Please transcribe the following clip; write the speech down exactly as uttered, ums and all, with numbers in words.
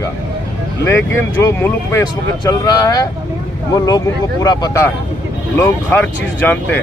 लेकिन जो मुल्क में इस वक्त चल रहा है वो लोगों को पूरा पता है, लोग हर चीज जानते हैं।